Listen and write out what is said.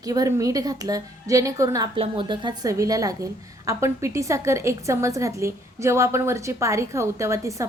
चुटकीभर मीठ घातलं, जेणेकरून आपला मोदक हा चवीला लागेल. आपण पिठी साखर 1 चमच घातली. जेव्हा आपण वरची पारी खाऊ तेव्हा ती.